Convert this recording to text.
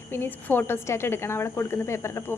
പിന്നെ ഫോട്ടോസ്റ്റാറ്റ് എടുക്കണം, അവിടെ കൊടുക്കുന്ന പേപ്പറിന്റെ.